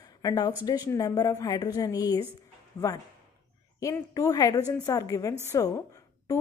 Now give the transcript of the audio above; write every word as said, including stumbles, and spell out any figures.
And oxidation number of hydrogen is one. In two hydrogens are given, so two.